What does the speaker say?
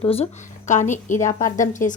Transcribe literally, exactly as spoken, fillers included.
రోజు. కానీ ఇది అపార్థం చేసుకు.